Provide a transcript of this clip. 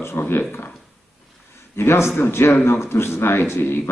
Człowieka. Niewiastę dzielną któż znajdzie i